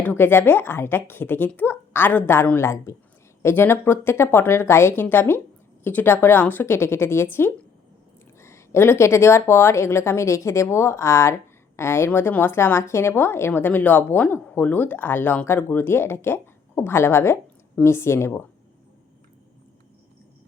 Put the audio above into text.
ঢুকে যাবে আর এটা খেতে কিন্তু আরও দারুণ লাগবে। এই জন্য প্রত্যেকটা পটলের গায়ে কিন্তু আমি কিছুটা করে অংশ কেটে কেটে দিয়েছি। এগুলো কেটে দেওয়ার পর এগুলোকে আমি রেখে দেব আর এর মধ্যে মশলা মাখিয়ে নেব। এর মধ্যে আমি লবণ, হলুদ আর লঙ্কার গুঁড়ো দিয়ে এটাকে খুব ভালোভাবে মিশিয়ে নেব।